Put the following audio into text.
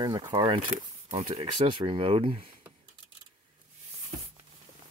Turn the car onto accessory mode.